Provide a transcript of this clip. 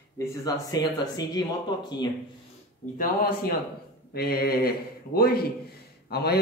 Esses assentos assim de motoquinha. Então, assim, ó, hoje a maioria.